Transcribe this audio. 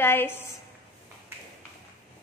Guys.